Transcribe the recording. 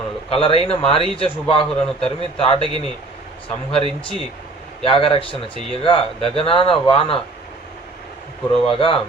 కలరైన మారీచ సుబాహులను తరిమి తాటకిని సంహరించి యాగరక్షణ చెయ్యగా గగనాన వాన కురవగా.